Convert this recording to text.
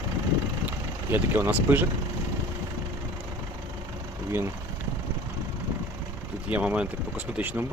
Є такий у нас пижик. Він тут є моменти по косметичному.